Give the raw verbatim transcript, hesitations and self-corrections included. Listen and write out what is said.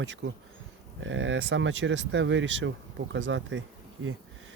Е, Саме через те вирішив показати і.